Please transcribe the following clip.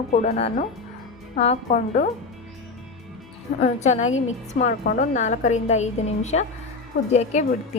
ಕೂಡ ನಾನು ಹಾಕ್ಕೊಂಡು ಚೆನ್ನಾಗಿ ಮಿಕ್ಸ್ ಮಾಡಿಕೊಂಡು 4ರಿಂದ 5 ನಿಮಿಷ ಕುದಿಯೋಕ್ಕೆ ಬಿಡ್ತೀನಿ.